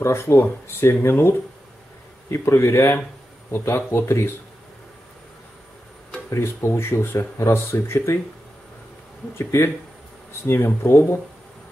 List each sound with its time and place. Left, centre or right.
0.0 s speech: left
2.3 s speech: left
6.3 s speech: left
9.4 s speech: left
10.4 s speech: left